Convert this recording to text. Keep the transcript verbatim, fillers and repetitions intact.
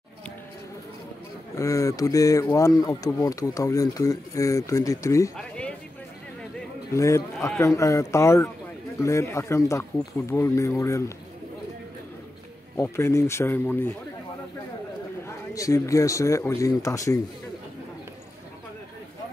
Uh, today one October two thousand twenty-three, late Akram, uh, third late Akram Daku Football Memorial opening ceremony. Chief guest Ojing Tasing.